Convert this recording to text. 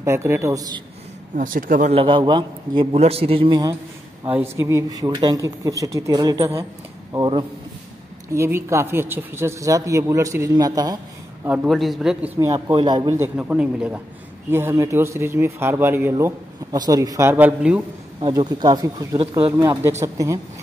बैकरेट और seat cover लगा हुआ। ये बुलेट सीरीज में है। इसकी भी फ्यूल टैंक की कैपेसिटी 13 लीटर है और ये भी काफ़ी अच्छे फीचर्स के साथ ये बुलेट सीरीज में आता है। और dual disc brake, इसमें आपको एलॉय व्हील देखने को नहीं मिलेगा। ये है मेटियोर सीरीज में fireball yellow, sorry fireball blue, जो कि काफ़ी खूबसूरत कलर में आप देख सकते हैं।